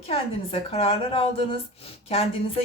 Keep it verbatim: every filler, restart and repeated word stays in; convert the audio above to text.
Kendinize kararlar aldığınız, kendinize